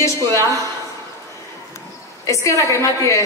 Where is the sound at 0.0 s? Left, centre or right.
Left.